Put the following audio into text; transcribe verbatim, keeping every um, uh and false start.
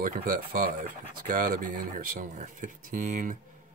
Looking for that five. It's gotta be in here somewhere. fifteen.